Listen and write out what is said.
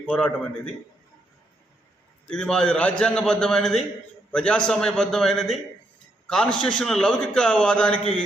పోరాటం అండి ఇది. ఇది మాది రాజ్యాంగబద్ధమైనది, ప్రజాస్వామ్యబద్ధమైనది, కాన్స్టిట్యూషన్ లౌకికవాదానికి.